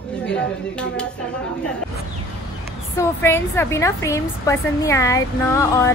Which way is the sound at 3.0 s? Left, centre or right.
Centre.